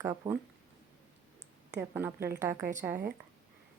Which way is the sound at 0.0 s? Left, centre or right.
Centre.